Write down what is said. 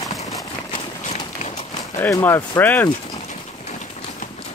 Hey, my friend.